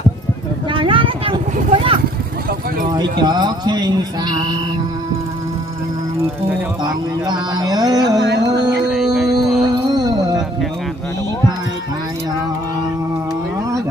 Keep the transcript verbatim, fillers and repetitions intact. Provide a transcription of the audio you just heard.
Rồi chót sinh sàng cô toàn lai ơi.